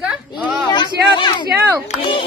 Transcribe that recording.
Isyo, isyo.